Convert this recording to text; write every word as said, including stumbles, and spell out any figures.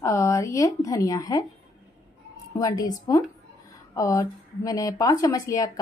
और ये धनिया है वन टीस्पून। और मैंने पाँच चम्मच लिया।